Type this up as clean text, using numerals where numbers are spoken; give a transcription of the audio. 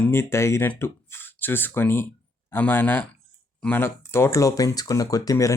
అన్నీ తగినట్టు చూసుకొని మన తోటలో పెంచుకున్న కొత్తిమీర.